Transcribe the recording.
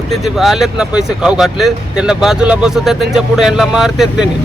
ते जे आलेत ना, पैसे खाऊ घातले, त्यांना बाजूला बसवतात, त्यांच्या पुढे यांना मारतात त्यांनी.